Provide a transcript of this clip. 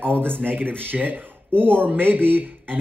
All this negative shit. Or maybe an